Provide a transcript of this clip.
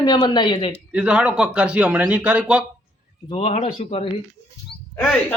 મહેમાન ના એ જાય. એ તો હાડો કોક કરશી હમણાં, નહીં કરી કોક. જોવા હાડો શું કરે છે. એ.